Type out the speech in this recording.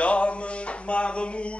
Samen, maar we moeten.